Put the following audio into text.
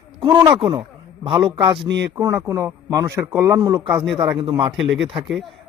কোনো না কোনো ভালো কাজ নিয়ে, কোনো না কোনো মানুষের কল্যাণমূলক কাজ নিয়ে তারা কিন্তু মাঠে লেগে থাকে।